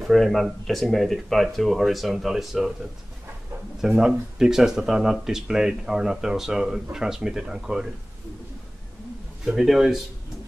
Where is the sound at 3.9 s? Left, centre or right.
Centre.